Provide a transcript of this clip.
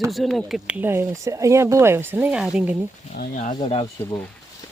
જોજો ને કેટલા આવ્યા છે અહીંયા, બહુ આવ્યા છે નહીં આ રીંગણી? અહીંયા આગળ આવશે બહુ.